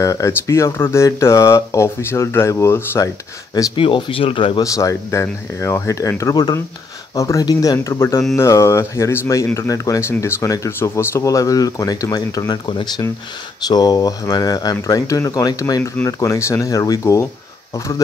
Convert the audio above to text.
HP, after that official driver site, HP official driver site, then hit enter button. After hitting the enter button, here is my internet connection disconnected. So first of all, I will connect my internet connection. So I'm trying to connect my internet connection. Here we go. After